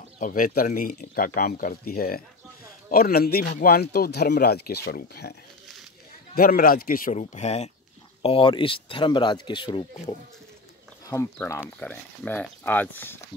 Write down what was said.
वैतरणी का काम करती है। और नंदी भगवान तो धर्मराज के स्वरूप हैं, धर्मराज के स्वरूप हैं। और इस धर्मराज के स्वरूप को हम प्रणाम करें। मैं आज।